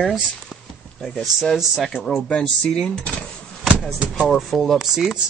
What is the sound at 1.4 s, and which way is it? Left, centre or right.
Speech, centre.